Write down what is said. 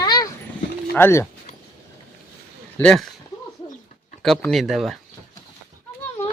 હાલ્યો, લે કપની દવા.